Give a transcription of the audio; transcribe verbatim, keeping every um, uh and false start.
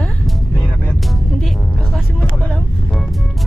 Kanina pa yan? Hindi, kakasimula ko lang.